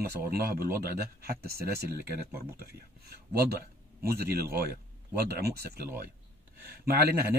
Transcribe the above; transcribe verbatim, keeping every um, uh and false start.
صورناها بالوضع ده، حتى السلاسل اللي كانت مربوطة فيها. وضع مزري للغاية، وضع مؤسف للغاية. ما علينا.